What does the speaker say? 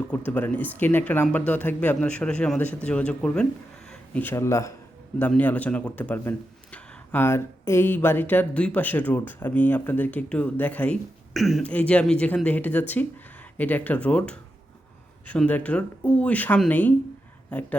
করতে পারেন। স্ক্রিনে একটা নাম্বার দেওয়া থাকবে, আপনারা সরাসরি আমাদের সাথে যোগাযোগ করবেন, ইনশাআল্লাহ দাম নিয়ে আলোচনা করতে পারবেন। আর এই বাড়িটার দুই পাশের রোড আমি আপনাদেরকে একটু দেখাই। এই যে আমি যেখান দিয়ে হেঁটে যাচ্ছি এটা একটা রোড, সুন্দর একটা রোড। ওই সামনেই একটা।